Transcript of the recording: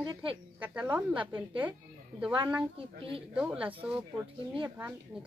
Kethek katalon lapente dovan nangkipi do, laso purthimi aphan.